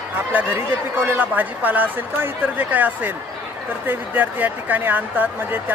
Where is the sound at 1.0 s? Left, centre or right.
Right.